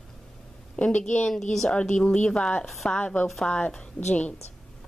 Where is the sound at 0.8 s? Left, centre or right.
Left.